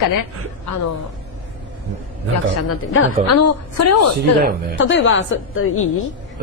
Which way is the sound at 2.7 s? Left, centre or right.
Left.